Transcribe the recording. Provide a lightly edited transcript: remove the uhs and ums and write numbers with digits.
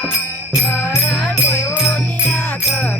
घर ठेवूनिया.